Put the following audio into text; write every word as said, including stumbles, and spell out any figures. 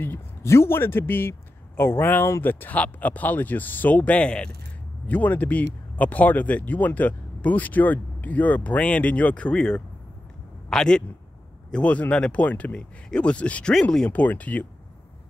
You wanted to be around the top apologists so bad. You wanted to be a part of it. You wanted to boost your, your brand and your career. I didn't. It wasn't that important to me. It was extremely important to you.